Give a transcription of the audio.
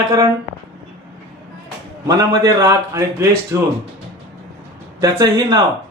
कारण मनामध्ये राग आणि द्वेष ठेवून त्याचंही नाव.